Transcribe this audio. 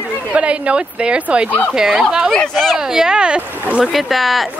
But I know it's there, so I do care. Oh, that was good. Yes. Look at that.